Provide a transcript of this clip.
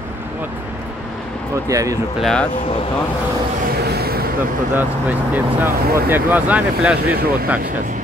Вот я вижу пляж, вот он. Чтобы туда спуститься. Вот я глазами пляж вижу вот так сейчас.